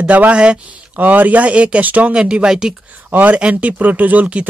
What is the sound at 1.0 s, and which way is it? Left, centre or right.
Speech, right.